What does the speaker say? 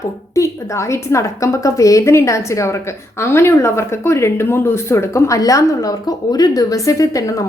പൊട്ടി ഇതായിട്ട് നടക്കുമ്പോൾ വേദന ഉണ്ടാകും ചിലവർക്ക്. അങ്ങനെയുള്ളവർക്കൊക്കെ ഒരു 2-3 ദിവസം എടുക്കും. അല്ലാന്നുള്ളവർക്ക് ഒരു ദിവസത്തിൽ തന്നെ.